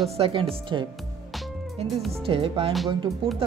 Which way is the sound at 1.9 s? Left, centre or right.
Centre.